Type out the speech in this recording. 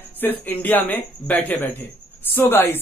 सिर्फ इंडिया में बैठे बैठे। So guys,